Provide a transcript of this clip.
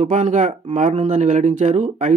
తుఫాన్గా మారనుందని వెల్లడించారు.